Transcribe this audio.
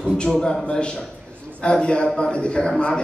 Ku joogaan meesha. Aada iyo aad baan idinkaga mahad.